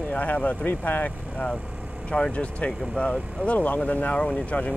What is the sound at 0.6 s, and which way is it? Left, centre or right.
Speech, left.